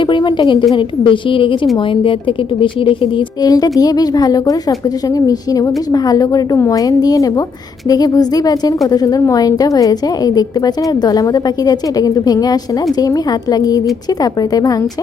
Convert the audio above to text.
এই পরিমাণটা কিন্তু এখানে একটু বেশিই রেখেছি, ময়ান দেওয়ার থেকে একটু বেশি রেখে দিয়েছি। তেলটা দিয়ে বেশ ভালো করে সব কিছুর সঙ্গে মিশিয়ে নেবো, বেশ ভালো করে একটু ময়ান দিয়ে নেব। দেখে বুঝতেই পারছেন কত সুন্দর ময়ানটা হয়েছে। এই দেখতে পাচ্ছেন আর দলা মতো পাকিয়ে যাচ্ছে, এটা কিন্তু ভেঙে আসে না, যে আমি হাত লাগিয়ে দিচ্ছি তারপরে তাই ভাঙছে।